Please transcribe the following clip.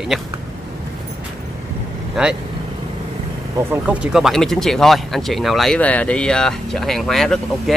Nha. Đấy. Một phân khúc chỉ có 79 triệu thôi. Anh chị nào lấy về đi chở hàng hóa rất là ok.